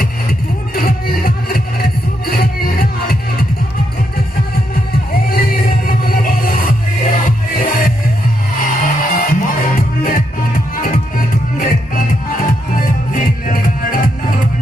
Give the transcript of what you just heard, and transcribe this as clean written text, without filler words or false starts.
टूट गइल दांत बाटे, सूख गइल गाल, तब खोजता। होली में माल बोला हाय रे हाय रे। मारकंडे बाबा, मारकंडे बाबा।